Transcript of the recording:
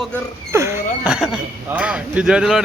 Video dulu.